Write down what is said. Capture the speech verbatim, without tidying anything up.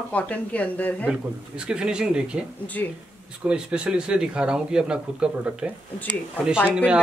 Cotton के अंदर है। बिल्कुल, इसकी फिनिशिंग देखिए। जी। इसको मैं स्पेशल इसलिए दिखा रहा हूँ कि अपना खुद का प्रोडक्ट है। जी। फिनिशिंग में।